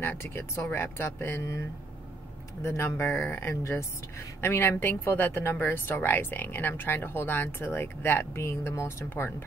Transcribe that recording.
Not to get so wrapped up in the number and just, I mean, I'm thankful that the number is still rising, and I'm trying to hold on to like that being the most important.